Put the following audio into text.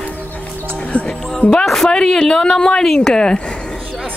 Бах, форель, но она маленькая.